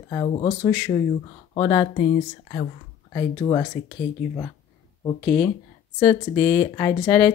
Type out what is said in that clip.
I will also show you other things I do as a caregiver. Okay, so today I decided.